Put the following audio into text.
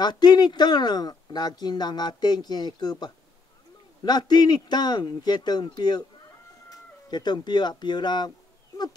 Latini tang la kinang aten ke pa. Latini tang ke teng pia. Ke teng pia pia la.